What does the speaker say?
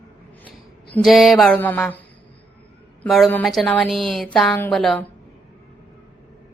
जय बाळूमामा. बाळूमामाच्या नावाने चांग भलं.